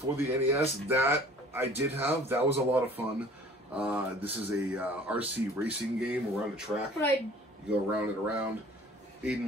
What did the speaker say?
For the NES, that I did have. That was a lot of fun. This is a RC racing game around a track. But You go around and around. Aiden.